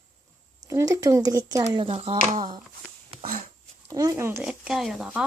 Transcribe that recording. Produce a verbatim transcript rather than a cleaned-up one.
쫀득쫀득 있게 하려다가 쫀득쫀득 있게 하려다가.